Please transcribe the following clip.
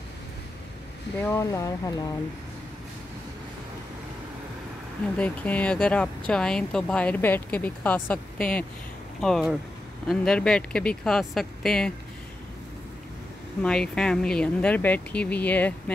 They all are halal. देखें, अगर आप चाहें तो बाहर बैठ के भी खा सकते हैं और अंदर बैठ के भी खा सकते हैं। हमारी फैमिली अंदर बैठी हुई है। मैं।